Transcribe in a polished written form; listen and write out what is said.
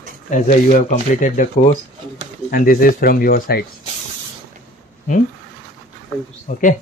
As you have completed the course, and this is from your side. Okay.